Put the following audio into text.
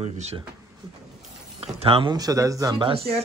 میپوشه. تموم شد عزیزم، بس.